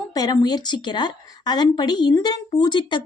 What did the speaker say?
பெற முயற்சிக்கிறார். அதன்படி இந்திரன் பூஜித்த